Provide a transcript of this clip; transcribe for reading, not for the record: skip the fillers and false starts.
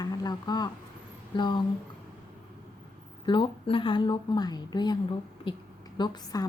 เราก็ ลอง ลบนะคะ ลบใหม่ด้วยยางลบอีกลบซ้ำ